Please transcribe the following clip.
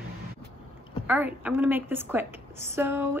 All right, I'm gonna make this quick. So